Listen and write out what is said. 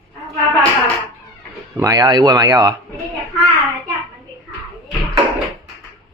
มาอีกแล้วไอ้อ้วนมาอีกแล้วเหรอ ไม่ได้จะฆ่านะจับมันไปขายได้